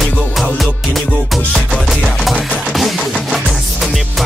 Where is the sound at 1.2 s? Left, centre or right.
Centre.